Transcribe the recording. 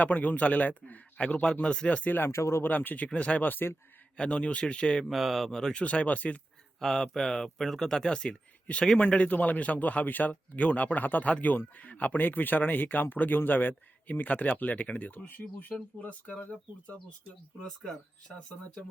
आपण घेऊन चाललेला आहेत. ॲग्रोपार्क नर्सरी असतील, आमच्याबरोबर आमचे चिकणे साहेब असतील, या नो न्यू सीडचे रणशू साहेब असतील, पेंडुरकर तात्या असतील, ही सगळी मंडळी तुम्हाला मी सांगतो, हा विचार घेऊन आपण हातात हात घेऊन आपण एक विचाराने ही काम पुढे घेऊन जाव्यात, ही मी खात्री आपल्या या ठिकाणी देतो. कृषीभूषण पुरस्काराच्या पुढचा पुरस्कार शासनाच्या.